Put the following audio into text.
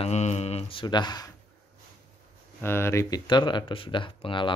Yang sudah repeater atau sudah pengalaman.